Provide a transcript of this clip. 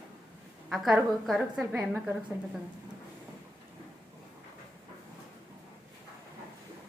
ಆ ಕರ್ಗು ಸ್ವಲ್ಪ ಎಣ್ಣೆ ಕರ್ಗು ಸ್ವಲ್ಪ ತಗೋ.